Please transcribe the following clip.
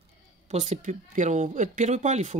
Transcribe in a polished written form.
После первого, это первый полив.